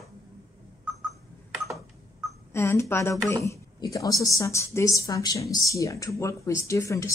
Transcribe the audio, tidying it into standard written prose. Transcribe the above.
And by the way, you can also set these functions here to work with different